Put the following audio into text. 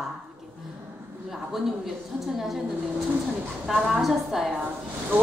이렇게 오늘 아버님을 위해서 천천히 하셨는데 천천히 다 따라 하셨어요.